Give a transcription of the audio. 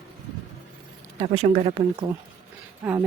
Tapos yung garapon ko.